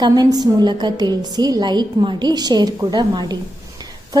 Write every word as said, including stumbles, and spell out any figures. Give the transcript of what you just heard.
Comments ಮೂಲಕ ತಿಳಿಸಿ, like ಮಾಡಿ, ಶೇರ್ ಕೂಡ ಮಾಡಿ.